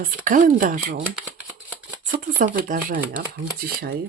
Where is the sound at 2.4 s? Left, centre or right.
Right.